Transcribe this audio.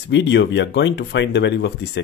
Video we are going to find the value of this.